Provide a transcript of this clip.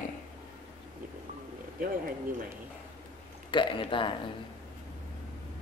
Đéo ai như mày. Kệ người ta.